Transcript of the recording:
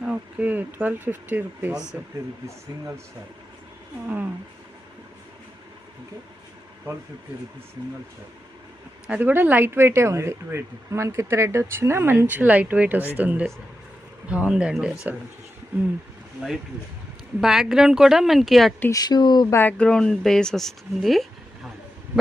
Okay, 1250 rupees. 1250 rupees single saree. Okay, 1250 rupees single saree. అది కూడా light వెయిటే ఉంది. Light weight. మనకి thread వచ్చినా మంచి లైట్ వెయిట్ వస్తుంది. బాగుందండి అసలు. Light weight. Background కూడా మనకి ఆ tissue background base వస్తుంది.